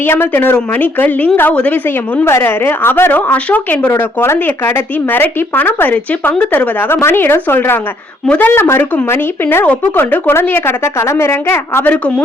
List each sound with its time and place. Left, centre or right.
0.0 s a woman's voice: left
2.4 s speech: left
3.1 s speech: left
9.6 s speech: left
11.9 s a woman's voice: centre